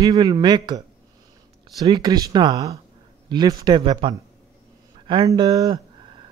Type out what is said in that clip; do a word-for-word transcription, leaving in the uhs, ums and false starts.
He will make Sri Krishna lift a weapon. And uh,